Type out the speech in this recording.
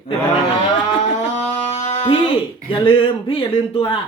พี่อย่าลืม พี่อย่าลืมตัว